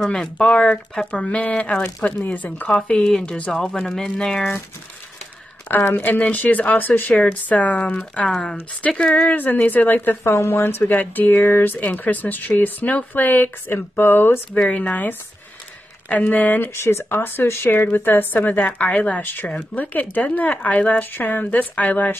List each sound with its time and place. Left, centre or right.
0.1 s a woman's voice: centre; by 2.8 s left
3.0 s speech: centre
6.3 s a woman's voice: left
8.3 s speech: centre
8.8 s a woman's voice: left
10.2 s speech: left
11.8 s a woman's voice: left
13.7 s speech: left
14.5 s a woman's voice: left
16.7 s a woman's voice: left
21.0 s a woman's voice: left